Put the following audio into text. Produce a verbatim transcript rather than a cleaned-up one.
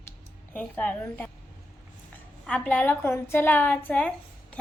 हे काढून टाक. आपल्याला कोणचं लावायचं आहे?